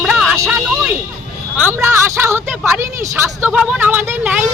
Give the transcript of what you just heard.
আমরা আশা নই, আমরা আশা হতে পারিনি। স্বাস্থ্য ভবন আমাদের নেয়নি।